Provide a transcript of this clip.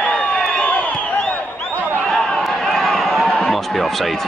Must be offside.